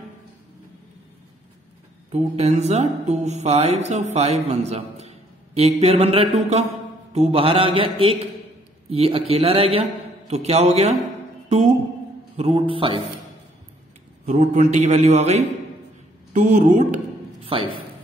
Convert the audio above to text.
2 10 2 5 5 1। एक पेयर बन रहा है 2 का, 2 बाहर आ गया, एक ये अकेला रह गया, तो क्या हो गया 2 √5। √20 की वैल्यू आ गई 2 √5।